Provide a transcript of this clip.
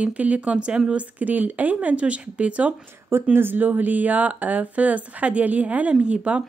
يمكن لكم تعملوا screen لأي منتوج حبيتو وتنزلوه ليا في الصفحة ديالي عالم هبه.